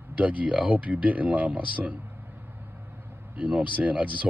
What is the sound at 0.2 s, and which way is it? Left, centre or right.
Speech, right.